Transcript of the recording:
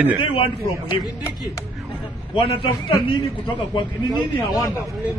They want from him? Wanatafuta nini kutoka kwake? Ni nini hawana?